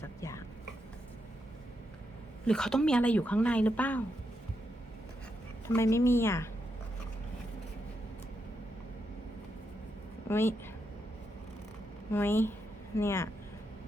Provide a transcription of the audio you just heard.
สักอย่าง หรือเขาต้องมีอะไรอยู่ข้างในหรือเปล่า ทำไมไม่มีอ่ะ อุ้ย อุ้ย เนี่ย